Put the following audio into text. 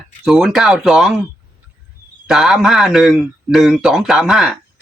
0923511235